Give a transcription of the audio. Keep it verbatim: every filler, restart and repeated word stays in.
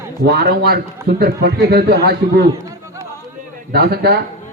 वारंवार सुंदर फटके खेळतोय हा शुभू. धावसंख्या.